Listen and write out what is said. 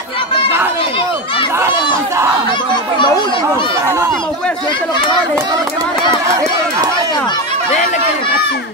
Dale, dale, avanzá. Lo último, el último esfuerzo, esto es lo que vale, esto es lo que marca, esto es lo que marca. Dele que le casi.